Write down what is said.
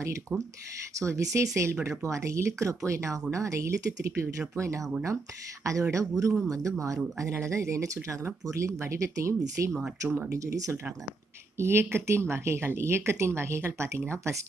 இருக்கும். ஸோ விசை செயல்படுறப்போ அதை இழுக்கிறப்போ என்ன ஆகும்னா, அதை இழுத்து திருப்பி விடுறப்போ என்ன ஆகும்னா அதோட உருவம் வந்து மாறும். அதனால தான் இதை என்ன சொல்கிறாங்கன்னா பொருளின் வடிவத்தையும் விசை மாற்றும் அப்படின்னு சொல்லி சொல்கிறாங்க. இயக்கத்தின் வகைகள். இயக்கத்தின் வகைகள் பார்த்தீங்கன்னா ஃபஸ்ட்